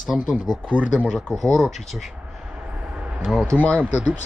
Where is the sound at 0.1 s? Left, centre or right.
Centre.